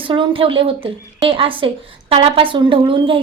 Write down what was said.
मिसळून ठेवले होते. हे असे तळापासून ढवळून घ्यायचे.